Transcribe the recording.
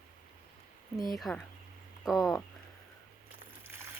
นี่ค่ะ ก็